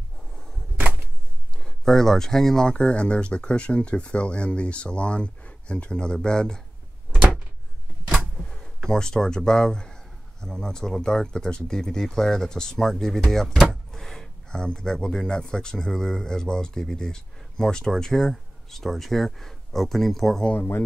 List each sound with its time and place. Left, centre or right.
0.7 s a sound: right
1.6 s speech: centre
8.4 s speech: centre
20.5 s speech: left